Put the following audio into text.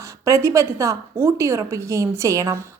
പ്രതിബദ്ധത ഊട്ടിയുറപ്പിക്കുകയും ചെയ്യണം.